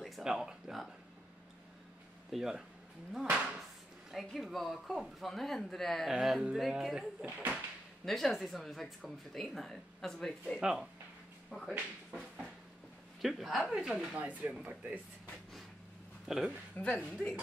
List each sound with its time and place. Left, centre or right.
0.0 s a sound: centre
2.3 s speech: centre
8.0 s speech: centre
10.6 s speech: centre
11.5 s speech: centre
13.2 s speech: centre
14.1 s speech: centre
16.3 s speech: centre
16.7 s a woman's voice: centre